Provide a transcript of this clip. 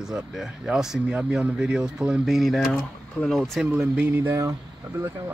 Is up there. Y'all see me. I be on the videos pulling beanie down, pulling old Timberland beanie down. I be looking.